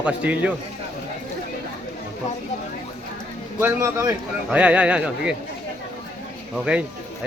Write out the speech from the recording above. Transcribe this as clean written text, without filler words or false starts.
Castillo. Kuhan mo kami. Ayan, ayan, ayan. Oh, sige. Okay.